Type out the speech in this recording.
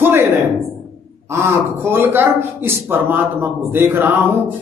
खुले नयन, आंख खोलकर इस परमात्मा को देख रहा हूं।